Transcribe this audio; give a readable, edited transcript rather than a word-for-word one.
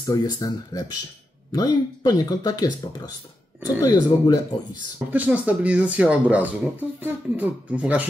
To jest ten lepszy. No i poniekąd tak jest po prostu. Co to jest w ogóle OIS? Optyczna stabilizacja obrazu. No to w